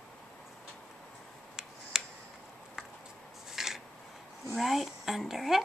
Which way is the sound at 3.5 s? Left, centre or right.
Centre.